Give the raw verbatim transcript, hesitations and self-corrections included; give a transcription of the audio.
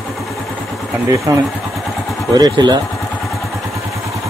കണ്ടീഷനാണ്, ഒരു രക്ഷയില്ല.